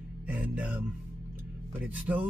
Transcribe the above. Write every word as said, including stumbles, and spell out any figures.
And, um, but it's those.